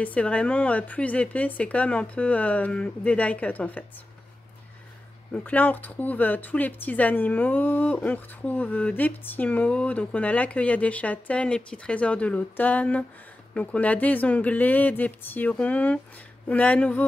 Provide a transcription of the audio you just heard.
C'est vraiment plus épais, c'est comme un peu des die cut en fait. Donc là, on retrouve tous les petits animaux, on retrouve des petits mots. Donc on a la cueillette des châtaignes, les petits trésors de l'automne. Donc on a des onglets, des petits ronds. On a à nouveau